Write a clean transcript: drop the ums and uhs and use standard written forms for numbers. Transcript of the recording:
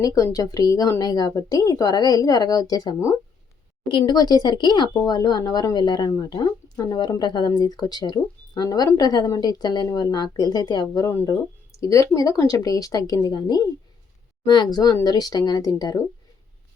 కొంచెం ఫ్రీగా ఉన్నాయి కాబట్టి త్వరగా వెళ్ళి త్వరగా వచ్చేసాము. ఇంక ఇంటికి వచ్చేసరికి అప్పు వాళ్ళు అన్నవరం వెళ్ళారనమాట. అన్నవరం ప్రసాదం తీసుకొచ్చారు. అన్నవరం ప్రసాదం అంటే ఇష్టం లేని వాళ్ళు నాకు తెలిసి అయితే ఎవ్వరూ ఉండరు. ఇదివరకు మీద కొంచెం టేస్ట్ తగ్గింది కానీ మ్యాక్సిమం అందరూ ఇష్టంగానే తింటారు.